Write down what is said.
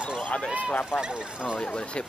Tuh, ada es kelapa tuh. Oh ya boleh, sip.